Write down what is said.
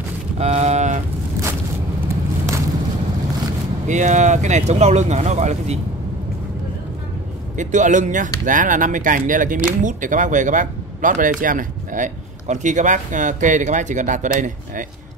Cái này chống đau lưng à, nó gọi là cái gì? Cái tựa lưng nhá, giá là 50 cành. Đây là cái miếng mút để các bác về các bác lót vào đây cho em này. Đấy. Còn khi các bác kê thì các bác chỉ cần đặt vào đây này. Đấy.